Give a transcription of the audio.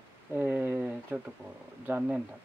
ちょっとこう残念だ。